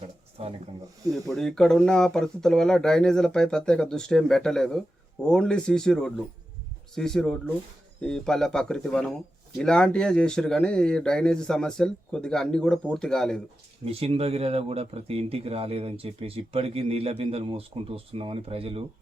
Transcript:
స్థానికంగా ఇప్పుడు ఇక్కడ ఉన్న పరిస్థితుల వల్ల డ్రైనేజీలపై ప్రత్యేక దృష్టి ఏం పెట్టలేదు. ఓన్లీ సీసీ రోడ్లు, ఈ పల్లె ప్రకృతి వనము ఇలాంటివే చేసారు. కానీ ఈ డ్రైనేజీ సమస్యలు కొద్దిగా అన్నీ కూడా పూర్తి కాలేదు. మిషన్ భగీరథ కూడా ప్రతి ఇంటికి రాలేదని చెప్పేసి ఇప్పటికీ నీళ్ళ బిందెలు మోసుకుంటూ వస్తున్నామని ప్రజలు.